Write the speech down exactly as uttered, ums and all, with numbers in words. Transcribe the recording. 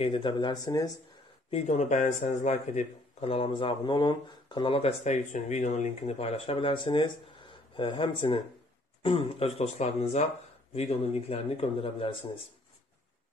Qeyd edə bilərsiniz. Videonu bəyənsəniz like edib kanalımıza abunə olun. Kanala dəstək üçün videonun linkini paylaşa bilərsiniz. Həmçinin öz dostlarınıza videonun linklərini göndərə bilərsiniz.